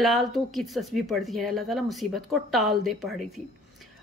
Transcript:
जलाल तू की तस्बीह पढ़ती है, अल्लाह ताला मुसीबत को टाल दे पढ़ रही थी।